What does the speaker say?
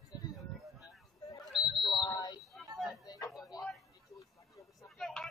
July something, 30th, 2 weeks, October something.